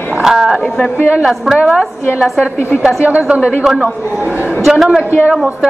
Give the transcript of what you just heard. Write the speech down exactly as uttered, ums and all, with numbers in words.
Ah, me piden las pruebas y en la certificación es donde digo no. Yo no me quiero mostrar.